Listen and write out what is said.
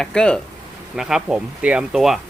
เกอร์นะครับผมเตรียมตัว